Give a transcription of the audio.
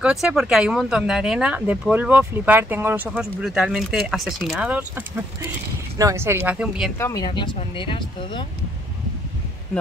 Coche porque hay un montón de arena, de polvo, flipar, tengo los ojos brutalmente asesinados. No, en serio, hace un viento, mirad las banderas, todo.